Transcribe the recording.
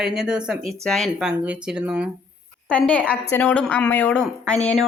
കഴിഞ്ഞ ദിവസം ഇച്ചായൻ പങ്കുവച്ചിരുന്നു. തന്റെ അച്ഛനോടും അമ്മയോടും അനിയനോടും.